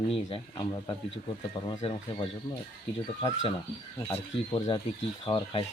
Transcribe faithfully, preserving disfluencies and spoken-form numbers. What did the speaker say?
নিয়ে যায়, আমরা তার কিছু করতে পারবো না সেরকম সেবার জন্য। কিছু তো খাচ্ছে না, আর কি প্রজাতি কি খাবার খায়।